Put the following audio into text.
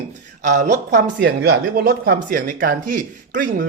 ลดความเสี่ยงดีกว่าเรียกว่าลดความเสี่ยงในการที่กลิ้ง